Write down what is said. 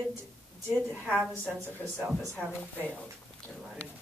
Did have a sense of herself as having failed in life.